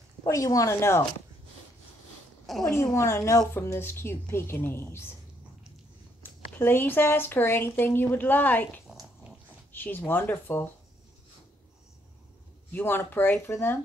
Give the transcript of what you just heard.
What do you want to know? What do you want to know from this cute Pekinese? Please ask her anything you would like. She's wonderful. You want to pray for them?